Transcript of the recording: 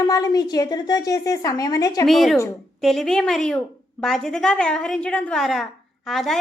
మీ చేతులతో చేసే సమయమనే మీరు తెలివి మరియు బాధ్యతగా వ్యవహరించడం ద్వారా ఆదాయ.